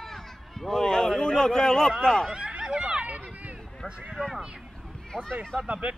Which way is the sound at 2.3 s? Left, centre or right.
Right.